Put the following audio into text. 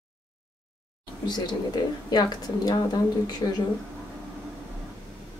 Üzerine de yaktığım yağdan döküyorum.